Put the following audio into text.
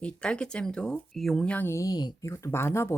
이 딸기잼도 이 용량이 이것도 많아 보여.